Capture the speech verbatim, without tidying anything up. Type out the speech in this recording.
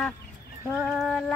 होला।